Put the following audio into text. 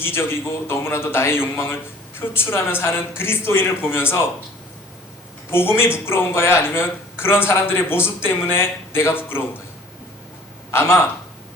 이기적이고 너무나도 나의 욕망을 표출하며 사는 그리스도인을 보면서 복음이 부끄러운가요? 아니면 그런 사람들의 모습 때문에 내가 부끄러운가요? 아마